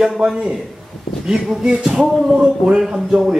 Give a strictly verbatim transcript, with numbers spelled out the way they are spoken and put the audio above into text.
양반이 미국이 처음으로 보낼 함정으로.